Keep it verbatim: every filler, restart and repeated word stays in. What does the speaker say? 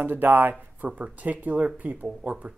To die for particular people or